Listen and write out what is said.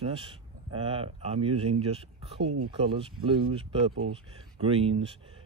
I'm using just cool colours, blues, purples, greens.